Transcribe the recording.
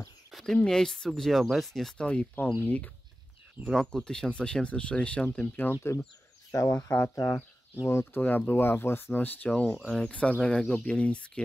W tym miejscu, gdzie obecnie stoi pomnik, w roku 1865 stała chata, która była własnością Ksawerego Bielińskiego.